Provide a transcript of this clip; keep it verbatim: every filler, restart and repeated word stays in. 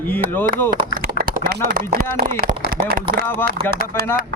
ఈరోజు ఘన విజయాన్ని మేము హుజురాబాద్ గడ్డపైన.